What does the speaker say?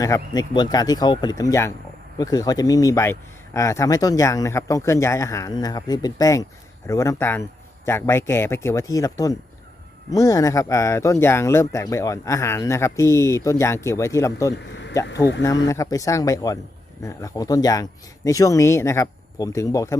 นะครับในกระบวนการที่เขาผลิตน้ำยางก็คือเขาจะไม่มีใบ ทำให้ต้นยางนะครับต้องเคลื่อนย้ายอาหารนะครับที่เป็นแป้งหรือว่าน้ำตาลจากใบแก่ไปเก็บไว้ที่ลำต้น เมื่อนะครับต้นยางเริ่มแตกใบอ่อนอาหารนะครับที่ต้นยางเก็บไว้ที่ลำต้น จะถูกนำนะครับไปสร้างใบอ่อนนะของต้นยางในช่วงนี้นะครับ ผมถึงบอกท่าน